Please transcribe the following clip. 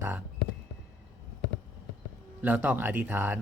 าง เราต้องอธิษฐาน